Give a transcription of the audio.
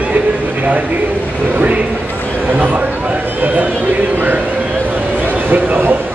To the ideals, the dreams, and the hard facts that have created America. With the hope.